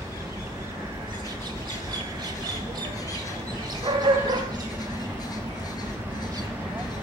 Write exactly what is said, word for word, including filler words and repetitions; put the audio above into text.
(no speech)